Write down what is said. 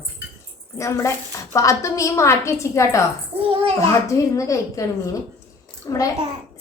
നമ്മുടെ പാത്തു മീൻ മാറ്റി വെച്ചിക്കാട്ടോ. പാത്തു ഇരുന്ന് കഴിക്കാണ് മീൻ. നമ്മുടെ.